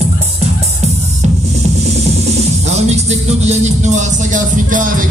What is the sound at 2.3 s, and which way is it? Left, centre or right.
Speech, right.